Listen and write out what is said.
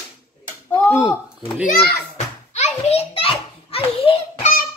Oh! Galing, oh. Yes! I hit it! I hit it!